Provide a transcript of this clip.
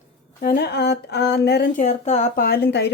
ഞാൻ ആ അന്നേരം ചേർത്ത ആ പാലും തൈരും.